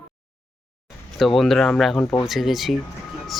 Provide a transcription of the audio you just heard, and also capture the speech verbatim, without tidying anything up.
তো বন্ধুরা, আমরা এখন পৌঁছে গেছি।